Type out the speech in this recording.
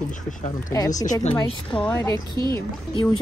Eles fecharam todas essas É, porque teve uma história aqui e o